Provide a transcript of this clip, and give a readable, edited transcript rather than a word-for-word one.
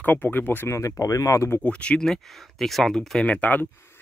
Ficar um pouquinho por cima não tem problema, é um adubo curtido, né? Tem que ser um adubo fermentado.